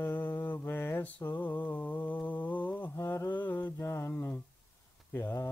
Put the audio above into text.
ویسو ہر جن۔